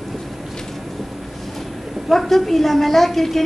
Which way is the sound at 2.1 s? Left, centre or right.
Centre.